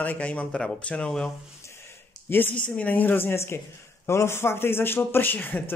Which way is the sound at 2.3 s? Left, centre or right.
Left.